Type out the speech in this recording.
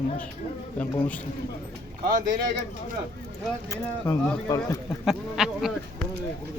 Var. Ben konuştum. Kaan değneğe gel. Tamam, pardon.